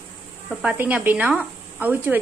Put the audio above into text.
இப்போ பார்த்தீங்க அப்படின்னா அவிச்சு.